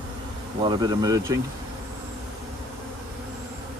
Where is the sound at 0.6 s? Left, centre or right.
Centre.